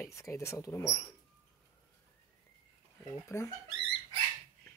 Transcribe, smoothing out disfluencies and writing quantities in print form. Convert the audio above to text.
Se cair dessa altura, morre. Opa.